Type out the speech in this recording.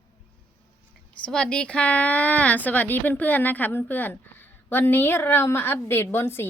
สวัสดีค่ะ สวัสดีเพื่อนๆนะคะเพื่อนๆ วันนี้เรามาอัปเดตบอนสี